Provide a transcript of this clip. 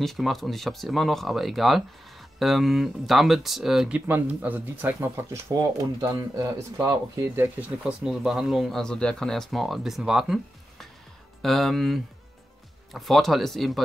Nicht gemacht und ich habe sie immer noch, aber egal. Damit gibt man, also die zeigt man praktisch vor und dann ist klar, okay, der kriegt eine kostenlose Behandlung, also der kann erstmal ein bisschen warten. Vorteil ist eben bei